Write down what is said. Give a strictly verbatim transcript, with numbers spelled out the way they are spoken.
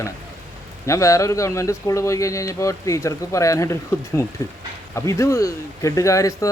ഞാൻ വേറെ ഒരു ഗവൺമെൻറ് സ്കൂളിൽ പോയി കഴിഞ്ഞ് കഴിഞ്ഞപ്പോൾ ടീച്ചർക്ക് പറയാനായിട്ടൊരു ബുദ്ധിമുട്ട്. അപ്പോൾ ഇത് കെടുകാര്യസ്ഥത.